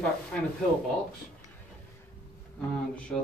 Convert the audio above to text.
Back behind the pillbox and show.